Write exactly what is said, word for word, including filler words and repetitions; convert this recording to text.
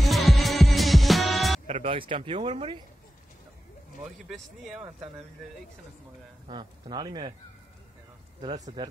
Ga je Belgisch kampioen worden, Marie? Morgen best niet, hè, want dan heb ik de reeksen nog maar. Ah, daarna niet meer. Ja. De laatste dertig.